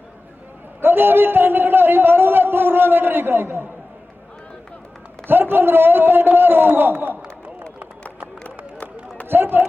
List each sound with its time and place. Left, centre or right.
0.8 s a man's voice: right
5.3 s a man's voice: right
9.3 s speech: right